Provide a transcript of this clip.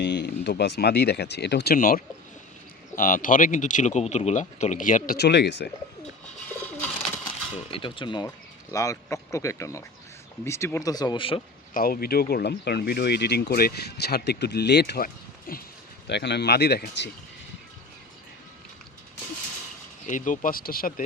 দোপাস মাদি দেখাচ্ছি। এটা হচ্ছে নর। থরে কিন্তু ছিল কবুতরগুলা, তো গিয়ারটা চলে গেছে। তো এটা হচ্ছে নর, লাল টকটকে একটা নর। বৃষ্টি পড়তেছে অবশ্য, তাও ভিডিও করলাম, কারণ ভিডিও এডিটিং করে ছাড়তে একটু লেট হয়। তো এখন আমি মাদি দেখাচ্ছি। এই দোপাসটার সাথে।